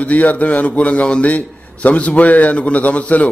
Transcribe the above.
ద్వితీయార్థమే అనుకూలంగా ఉంది. సమసిపోయాయి అనుకున్న సమస్యలు.